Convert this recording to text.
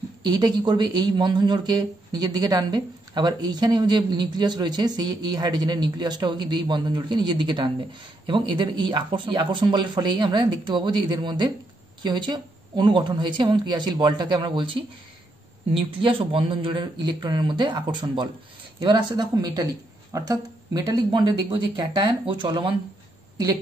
এইটা কি করবে, এই বন্ধন জোড়কে নিজের দিকে টানবে। আবার এইখানেও যে নিউক্লিয়াস রয়েছে সেই এই হাইড্রোজেনের নিউক্লিয়াসটাও কিন্তু এই বন্ধন জোড়কে নিজের দিকে টানবে এবং এদের এই আকর্ষণ বলের ফলেই আমরা দেখতে পাবো যে এদের মধ্যে কী হয়েছে, অনুগঠন হয়েছে এবং ক্রিয়াশীল বলটাকে আমরা বলছি নিউক্লিয়াস ও বন্ধন জোড়ের ইলেকট্রনের মধ্যে আকর্ষণ বল। এবার আসছে দেখো মেটালিক, অর্থাৎ মেটালিক বন্ডে দেখবো যে ক্যাটায়ন ও চলমান।